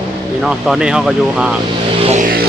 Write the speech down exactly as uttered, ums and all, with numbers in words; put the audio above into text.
นี่เนาะตอนนี้เขาก็อยู่หาของ